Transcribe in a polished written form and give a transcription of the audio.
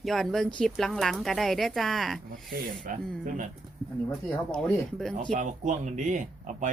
ย้อนเบิ่งคลิปหลังๆก็ได้เด้อจ้า มาเท่ปะซึ่งนั่น อันนี้ว่าที่เขาบอกดิ เบิ่งคลิป เอาปลามากว้างกันดิเอาไป